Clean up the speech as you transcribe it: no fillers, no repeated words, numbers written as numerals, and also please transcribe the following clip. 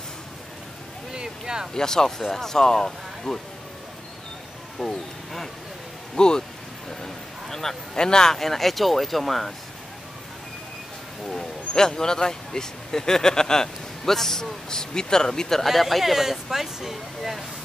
Really, yeah. Ya, soft ya, soft. Good. Oh. Good. Enak. Enak, enak. Eco, eco, Mas. Oh. Ya, you wanna try this? But bitter, bitter. Ada pahitnya, Mas ya? Spicy. Yeah.